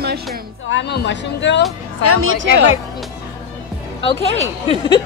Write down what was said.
Mushrooms. So I'm a mushroom girl. So yeah, me too. Like, okay.